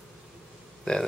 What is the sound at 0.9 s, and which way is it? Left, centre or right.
Speech, centre.